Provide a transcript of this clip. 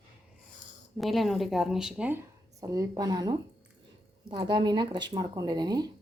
ಮೇಲೆ ನೋಡಿ, ಗಾರ್ನಿಷ್ಗೆ ಸ್ವಲ್ಪ ನಾನು ಬಾದಾಮಿನ ಕ್ರಷ್ ಮಾಡ್ಕೊಂಡಿದ್ದೀನಿ.